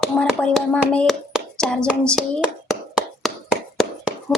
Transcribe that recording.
અમારા પરિવારમાં અમે ચાર જણ છીએ. હું.